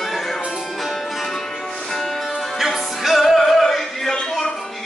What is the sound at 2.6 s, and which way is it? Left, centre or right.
Music, centre.